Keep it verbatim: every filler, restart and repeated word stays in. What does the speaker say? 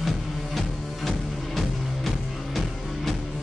(no speech)